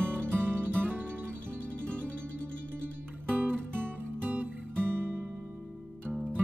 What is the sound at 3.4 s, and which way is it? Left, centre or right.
Music, right.